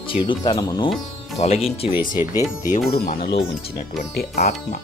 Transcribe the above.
చెడుతనమును తొలగించి వేసేదే దేవుడు మనలో ఉంచినటువంటి ఆత్మ.